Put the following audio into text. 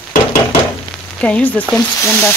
You can use the same spoon, that's